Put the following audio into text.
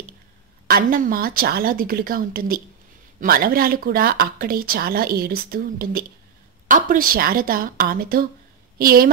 అన్నమ్మ చాలా దిగులుగా ఉంటుంది. మనవరాలు కూడా అక్కడే చాలా ఏడుస్తూ ఉంటుంది. అప్పుడు శారద ఆమెతో,